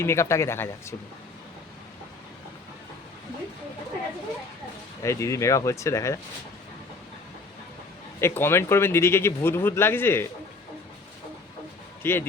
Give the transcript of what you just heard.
মেকআপটাকে দেখা যাক, চলুন। এই দিদি মেকআপ হচ্ছে, দেখা যাক। এ কমেন্ট করবেন দিদিকে কি ভূত ভূত লাগছে, ঠিক আছে।